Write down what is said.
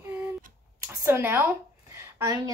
So now I'm